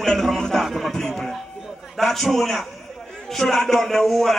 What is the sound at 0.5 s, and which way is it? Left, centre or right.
Speech, centre.